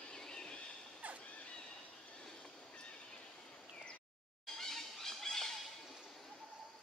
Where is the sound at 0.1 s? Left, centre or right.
Left.